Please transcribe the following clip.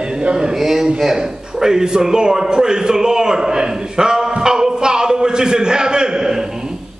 In heaven. Praise the Lord, praise the Lord. Our Father which is in heaven.